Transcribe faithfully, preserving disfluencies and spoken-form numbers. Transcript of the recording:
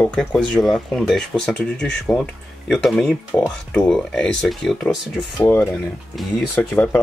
Qualquer coisa de lá com dez por cento de desconto. Eu também importo. É isso aqui eu trouxe de fora, né? E isso aqui vai pra